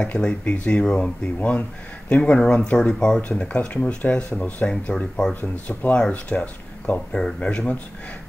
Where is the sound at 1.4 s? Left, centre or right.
Left.